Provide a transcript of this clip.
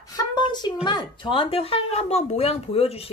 한 번씩만 저한테 활 한번 모양 보여주시고.